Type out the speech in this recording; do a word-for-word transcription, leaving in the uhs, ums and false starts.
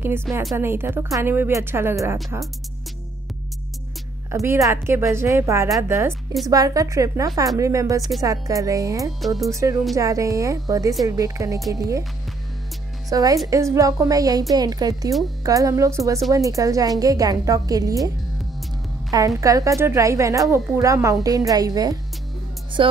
लेकिन इसमें ऐसा नहीं था, तो खाने में भी अच्छा लग रहा था। अभी रात के बज रहे बारह दस। इस बार का ट्रिप ना फैमिली मेम्बर्स के साथ कर रहे हैं, तो दूसरे रूम जा रहे हैं बर्थडे सेलिब्रेट करने के लिए। सो गाइस, इस ब्लॉग को मैं यहीं पे एंड करती हूँ। कल हम लोग सुबह सुबह निकल जाएंगे गैंगटॉक के लिए। एंड कल का जो ड्राइव है ना वो पूरा माउंटेन ड्राइव है। सो।